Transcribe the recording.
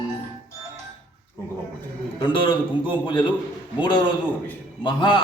రెండో రోజు కుంకుమ పూజలు, మూడో రోజు మహా.